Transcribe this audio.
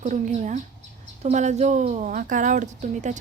करून घेऊया. तुम्हाला जो आकार आवडतो तुम्ही त्याच्या.